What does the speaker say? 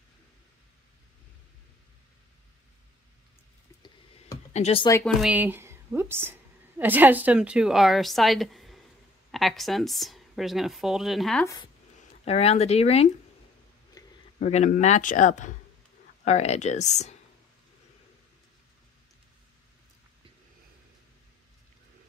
And just like when we, whoops, attached them to our side accents, we're just going to fold it in half around the D-ring. We're going to match up our edges.